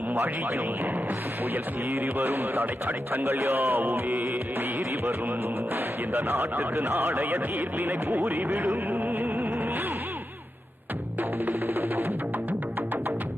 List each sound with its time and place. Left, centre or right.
0.1 s speech: right
1.9 s speech: right
5.7 s speech: right
8.9 s music: right
11.2 s music: right